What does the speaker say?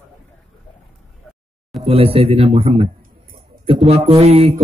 Oleh Sayyidina Muhammad. Ketua KOI.